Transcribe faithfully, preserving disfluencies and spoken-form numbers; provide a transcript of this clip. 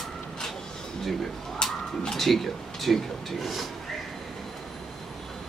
जी भैया, ठीक है ठीक है ठीक है।